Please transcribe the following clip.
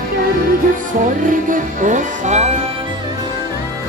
Guds sorger og savn.